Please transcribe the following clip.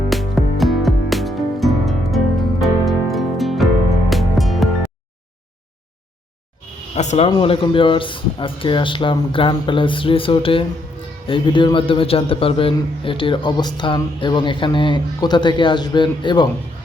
আসসালামু আলাইকুম ভিউয়ার্স, আজকে আসলাম গ্র্যান্ড প্যালেস রিসোর্টে। এই ভিডিওর মাধ্যমে জানতে পারবেন এটির অবস্থান এবং এখানে কোথা থেকে আসবেন এবং